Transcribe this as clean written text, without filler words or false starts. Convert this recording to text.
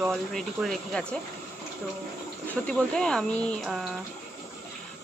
জল রেডি করে রেখে গেছে। তো সত্যি বলতে আমি